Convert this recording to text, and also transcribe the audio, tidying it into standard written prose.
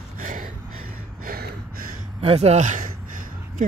As